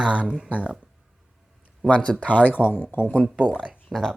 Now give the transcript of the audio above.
านนะครับ วันสุดท้ายของคนป่วยนะครับ